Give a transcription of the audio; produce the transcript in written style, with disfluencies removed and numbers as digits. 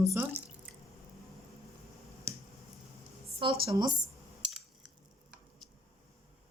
Salçamız.